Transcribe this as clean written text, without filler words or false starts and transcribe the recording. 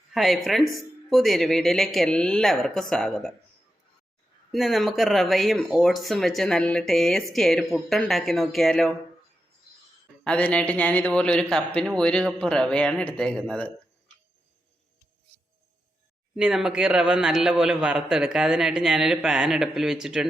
Hi friends, പുതിയൊരു വീഡിയോയിലേക്ക് എല്ലാവർക്കും സ്വാഗതം. ഇന്ന് നമുക്ക് റവയും ഓട്സും വെച്ച് നല്ല ടേസ്റ്റിയായൊരു പുട്ടുണ്ടാക്കി നോക്കിയാലോ. അതിനായിട്ട് ഞാനിതുപോലെ ഒരു കപ്പിന് ഒരു കപ്പ് റവയാണ് എടുത്തേക്കുന്നത്. ഇനി നമുക്ക് ഈ റവ നല്ലപോലെ വറുത്തെടുക്കാം. അതിനായിട്ട് ഞാനൊരു പാൻ അടുപ്പിൽ വെച്ചിട്ടുണ്ട്.